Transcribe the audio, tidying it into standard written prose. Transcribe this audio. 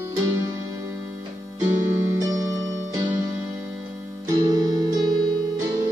(no speech)